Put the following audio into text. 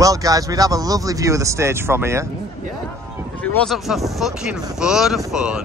Well, guys, we'd have a lovely view of the stage from here. Yeah. If it wasn't for fucking Vodafone.